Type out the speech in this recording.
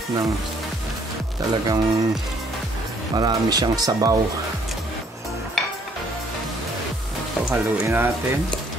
Ng talagang marami siyang sabaw. Ito, haluin natin.